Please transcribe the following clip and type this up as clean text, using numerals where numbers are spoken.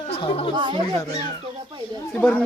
छान आहे, सुंदर आहे. ती बरं.